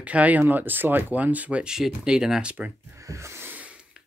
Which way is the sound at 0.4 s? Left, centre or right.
Right.